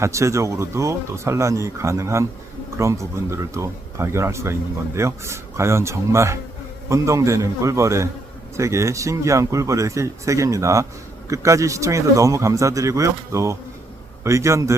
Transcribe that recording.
자체적으로도 또 산란이 가능한 그런 부분들을 또 발견할 수가 있는 건데요. 과연 정말 혼동되는 꿀벌의 세계, 신기한 꿀벌의 세계입니다. 끝까지 시청해서 너무 감사드리고요. 또 의견들.